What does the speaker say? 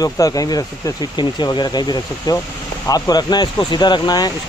रोकता है, कहीं भी रख सकते हो, सीट के नीचे वगैरह कहीं भी रख सकते हो। आपको रखना है इसको सीधा रखना है।